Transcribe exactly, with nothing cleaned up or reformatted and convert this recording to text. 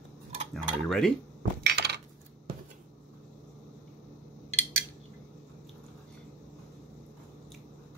Now, are you ready?